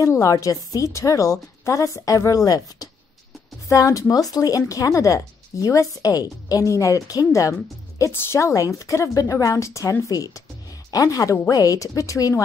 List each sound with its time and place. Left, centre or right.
0.0 s a woman's voice: left